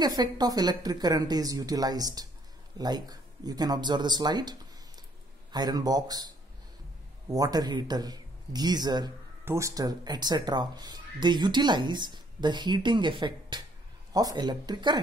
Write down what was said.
Effect of electric current is utilized. Like you can observe the slide, iron box, water heater, geyser, toaster, etc. They utilize the heating effect of electric current.